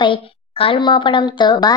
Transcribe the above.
కాలు మోపడంతో.